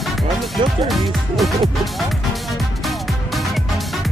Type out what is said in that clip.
Quase o teu serviço.